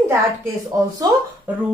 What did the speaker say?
That case also